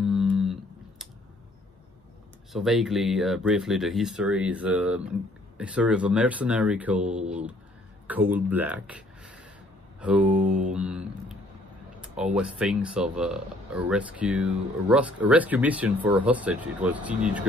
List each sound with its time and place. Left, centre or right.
0.0 s a sound: centre
2.5 s speech: centre
10.3 s mantra: right
10.7 s mantra: centre
12.0 s speech: centre